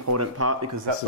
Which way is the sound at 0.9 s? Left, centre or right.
Right.